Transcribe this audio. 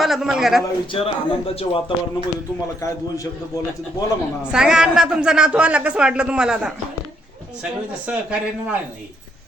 आला तुम्हाला घरात. मला विचार, आनंदाच्या वातावरणामध्ये तुम्हाला काय दोन शब्द बोलायचे तर बोला म्हणा. सांगा अण्णा, तुमचा नातू आला, कसं वाटलं तुम्हाला आता? सगळे सहकार्याने नाही.